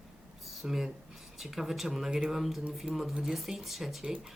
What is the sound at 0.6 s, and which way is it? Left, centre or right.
Speech, centre.